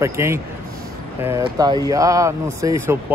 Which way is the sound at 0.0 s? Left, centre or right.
Centre.